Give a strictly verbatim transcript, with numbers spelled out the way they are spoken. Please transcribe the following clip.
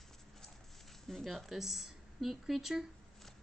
We got this neat creature.